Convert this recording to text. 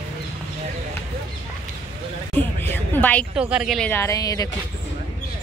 Bike to करके ले जा रहे हैं, ये देखो।